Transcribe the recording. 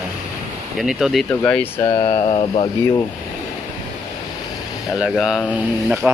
Ganito dito guys sa Baguio. Talagang naka